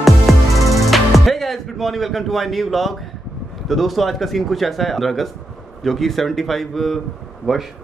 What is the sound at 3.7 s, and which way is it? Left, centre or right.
Speech, centre.